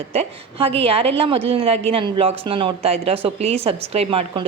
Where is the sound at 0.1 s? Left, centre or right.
Right.